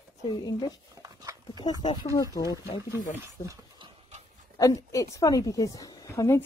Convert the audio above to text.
to English. Because they're from abroad, nobody wants them. And it's funny because I'm going to